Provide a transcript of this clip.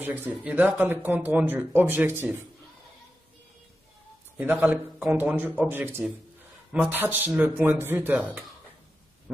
Objectif. إذا قال لك compte rendu objectif، إذا قال لك compte rendu objectif، ما تحطش le point de vue تاعك.